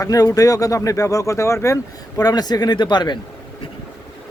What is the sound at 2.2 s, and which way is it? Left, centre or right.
Speech, left.